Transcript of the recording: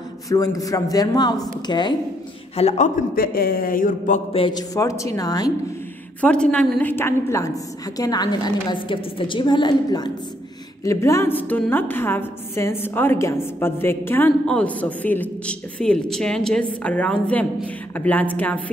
Flowing from their mouth, okay? هلا open your book page 49. 49 بدنا نحكي عن ال plants. حكينا عن ال animals كيف تستجيب، هلا ال plants. ال plants do not have sense organs, but they can also feel changes around them. A plant can feel.